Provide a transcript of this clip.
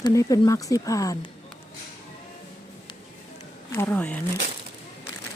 ตัวนี้เป็นมักซิพาน อร่อยอันนี้